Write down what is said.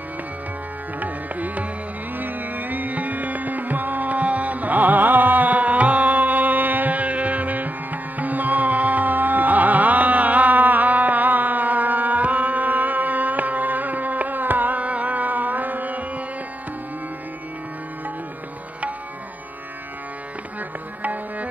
(no speech)